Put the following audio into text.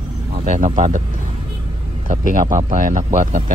Tehnya padat, tapi nggak apa-apa, enak buat ngeteh.